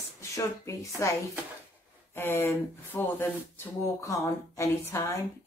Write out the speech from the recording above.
Should be safe for them to walk on anytime.